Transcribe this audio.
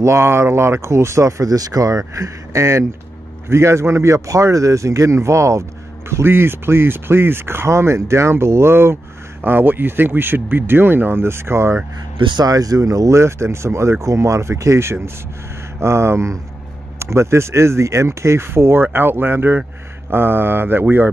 A lot of cool stuff for this car. And if you guys want to be a part of this and get involved, please, please, please comment down below what you think we should be doing on this car besides doing a lift and some other cool modifications. But this is the MK4 Outlander that we are